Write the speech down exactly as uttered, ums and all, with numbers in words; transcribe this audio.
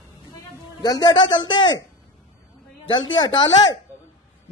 जल्दी हटा, जल्दी जल्दी हटा ले।